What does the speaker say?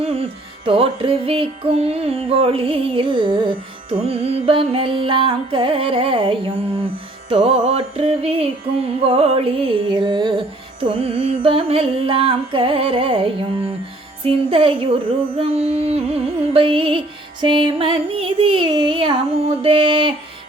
தோற்றுவிக்கும் ஒளியில் துன்பமெல்லாம் கரையும். தோற்றுவிக்கும் ஒளியில் துன்பமெல்லாம் கரையும். சிந்தையுருகம்பை சேமநிதி அமுதே.